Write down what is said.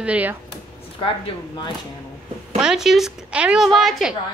Video. Subscribe to my channel. Why don't you, everyone watch it?